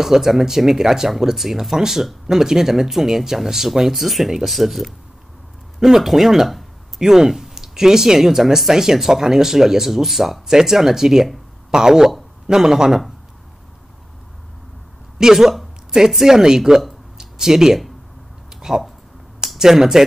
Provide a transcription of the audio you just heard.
合咱们前面给大家讲过的止盈的方式。那么今天咱们重点讲的是关于止损的一个设置。那么同样的，用均线，用咱们三线操盘的一个视角也是如此啊，在这样的节点把握，那么的话呢，例如说在这样的一个节点，好，在什么？在